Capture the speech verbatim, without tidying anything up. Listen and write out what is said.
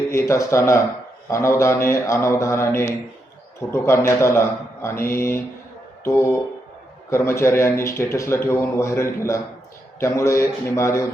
येत असताना अनावधाने अनावधानाने फोटो काढण्यात आला आणि तो कर्मचाऱ्यांनी स्टेटसला ठेवून व्हायरल केला. त्यामुळे मी महादेव.